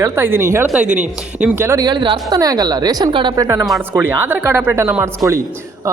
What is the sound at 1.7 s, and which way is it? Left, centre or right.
Speech, right.